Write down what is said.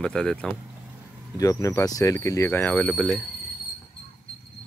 बता देता हूँ जो अपने पास सेल के लिए गायें अवेलेबल है।